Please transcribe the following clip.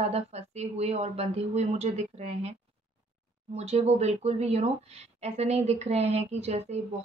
ज़्यादा फंसे हुए और बंधे हुए मुझे दिख रहे हैं। मुझे वो बिल्कुल भी ऐसे नहीं दिख रहे हैं कि जैसे।